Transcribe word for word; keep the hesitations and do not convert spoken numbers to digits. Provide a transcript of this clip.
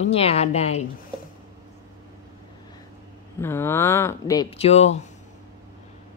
Nhà này. Đó, đẹp chưa?